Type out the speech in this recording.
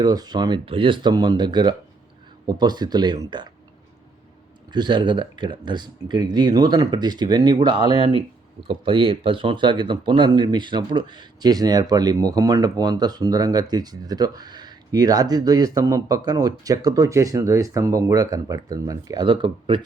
స్వామి ధ్వజస్తంభం దగ్గర ఉపస్థితులై ఉంటారు. చూశారు కదా ఇక్కడ దర్శనం. ఇక్కడ ఇది నూతన ప్రతిష్ఠ. ఇవన్నీ కూడా ఆలయాన్ని ఒక 10 సంవత్సరాల క్రితం పునర్నిర్మించినప్పుడు చేసిన ఏర్పాట్లు. ఈ ముఖమండపం అంతా సుందరంగా తీర్చిదిద్దటం. ఈ రాతి ధ్వజస్తంభం పక్కన ఒక చెక్కతో చేసిన ధ్వజస్తంభం కూడా కనపడుతుంది మనకి. అదొక.